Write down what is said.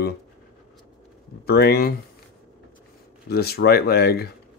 Bring this right leg